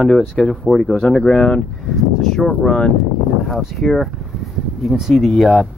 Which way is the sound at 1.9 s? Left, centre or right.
Centre.